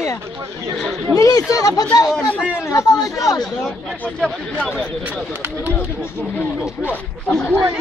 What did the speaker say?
Милиция нападает на молодежь!